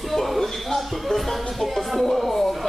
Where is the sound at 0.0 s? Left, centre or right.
Centre.